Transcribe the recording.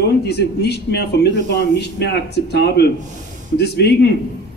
Die sind nicht mehr vermittelbar, nicht mehr akzeptabel. Und deswegen